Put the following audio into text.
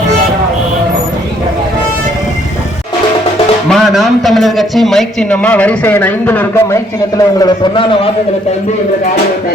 நாம் தமிழர் கட்சி மைக் சின்னமா வரிசை எண் 5 இருக்க மைக் சின்னத்துல உங்களோட பொன்னான வாக்குகளை தந்து எங்களுக்கு ஆதரவு.